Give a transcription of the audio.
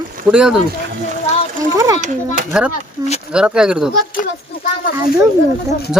कुठे गेला तुम्ही? घरात. घरात? घरात काय करत होता? झोपलो होतो.